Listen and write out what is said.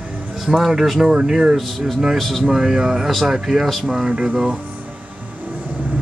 This monitor's nowhere near as nice as my SIPS monitor though.